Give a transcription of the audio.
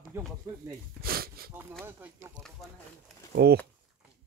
អូ។